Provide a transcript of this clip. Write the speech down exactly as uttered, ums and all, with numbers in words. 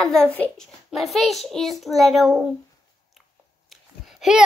Have a fish. My fish is little. Here.